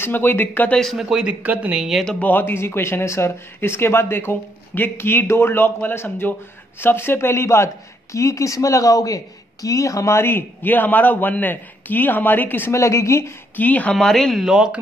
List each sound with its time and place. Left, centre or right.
0.0 s speech: left
0.9 s speech: centre
1.9 s speech: centre
2.1 s speech: left
12.7 s speech: left
13.6 s speech: centre
13.9 s speech: centre